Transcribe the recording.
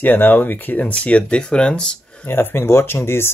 Yeah, now we can see a difference. Yeah, I've been watching these